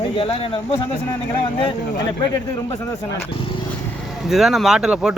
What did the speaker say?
இன்னைக்கு எல்லாரும் என்ன ரொம்ப சந்தோஷம். நீங்களாம் வந்து என்னை பேட்டி எடுத்துக்கு ரொம்ப சந்தோஷம். இதுதான் நம்ம ஆட்டோவில் போட்டு.